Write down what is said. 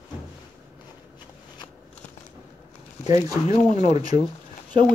Okay, so you don't want to know the truth. So